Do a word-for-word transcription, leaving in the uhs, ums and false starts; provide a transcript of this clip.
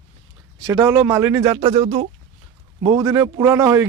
সেটা হলো মালিনী জাতটা যেহেতু বহুদিনের পুরানো হয়ে।